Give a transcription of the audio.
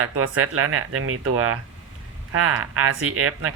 จากตัวเซตแล้วเนี่ยยังมีตัว ค่า RCF นะ